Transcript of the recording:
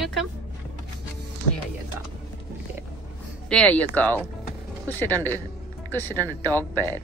Here, come. There you go. There you go. Go sit on the dog bed.